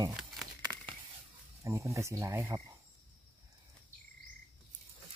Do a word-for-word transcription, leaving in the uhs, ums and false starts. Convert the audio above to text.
อันนี้เพิ่นกระสีหลายครับ